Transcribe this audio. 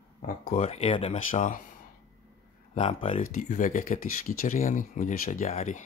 Akkor érdemes a lámpa előtti üvegeket is kicserélni, ugyanis a gyári.